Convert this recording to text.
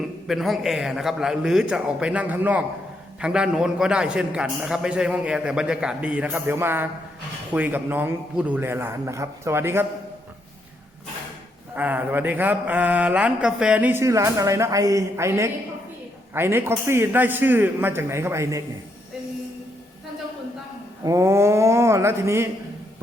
เป็นห้องแอร์นะครับหรือจะออกไปนั่งข้างนอกทางด้านโน้นก็ได้เช่นกันนะครับ ไม่ใช่ห้องแอร์แต่บรรยากาศดีนะครับ เดี๋ยวมาคุยกับน้องผู้ดูแลร้านนะครับ สวัสดีครับ สวัสดีครับร้านกาแฟนี่ชื่อร้านอะไรนะไอเน็ก ไอเน็ก Coffee ได้ชื่อมาจากไหนครับไอเน็กเนี่ย เป็นท่านเจ้าคุณตั้ง โอ้แล้วทีนี้